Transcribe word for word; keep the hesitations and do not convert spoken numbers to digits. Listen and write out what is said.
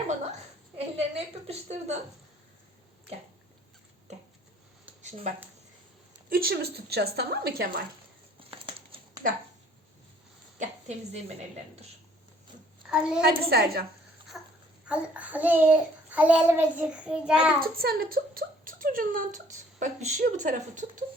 Bana. Ellerini hep yapıştırdın. Gel. Gel. Şimdi bak. Üçümüz tutacağız, tamam mı Kemal? Gel. Gel temizleyeyim ben ellerini, dur. Hadi Sercan. Hadi hadi elime çıkacağım. Hadi tut sen de, tut tut tut ucundan tut. Bak düşüyor bu tarafı, tut tut.